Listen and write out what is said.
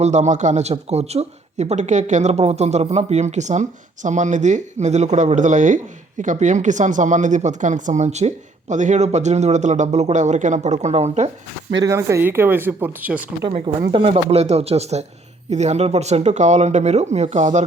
ధమాకా అనే చెప్పుకోవచ్చు. ఇప్పటికే కేంద్ర ప్రభుత్వం తరపున పిఎం కిసాన్ సమ్మాన్ నిధి నిధులు కూడా విడుదలయ్యాయి. ఇక పిఎం కిసాన్ సమ్మాన్ నిధి పథకానికి సంబంధించి 17, 18 విడతల డబ్బులు కూడా ఎవరికైనా పడకుండా ఉంటే మీరు కనుక ఈకేవైసీ పూర్తి చేసుకుంటే మీకు వెంటనే డబ్బులు అయితే వచ్చేస్తాయి. ఇది 100%. కావాలంటే మీరు మీ యొక్క ఆధార్